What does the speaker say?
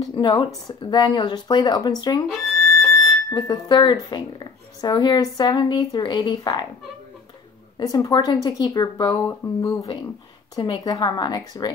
Notes, then you'll just play the open string with the third finger. So here's 70 through 85. It's important to keep your bow moving to make the harmonics ring.